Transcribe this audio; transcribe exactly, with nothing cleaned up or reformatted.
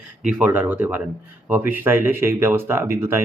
Defaulter হতে পারেন। Office চাইলে সেই ব্যবস্থা বিদ্যুৎ আইন।